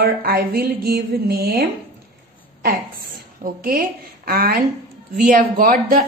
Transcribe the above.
I will give name X. Okay, and we have got the